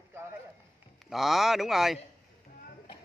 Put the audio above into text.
Đó, đúng rồi.